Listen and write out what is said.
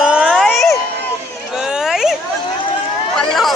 ย เว้ย วันหลอก